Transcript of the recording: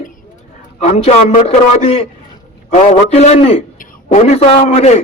आमच्या आंबेडकरवादी वकिलांनी पोलिसांमध्ये.